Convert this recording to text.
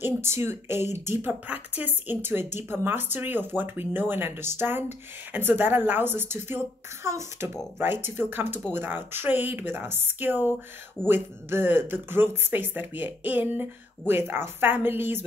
into a deeper practice, into a deeper mastery of what we know and understand. And so that allows us to feel comfortable, right? To feel comfortable with our trade, with our skill, with the growth space that we are in, with our families,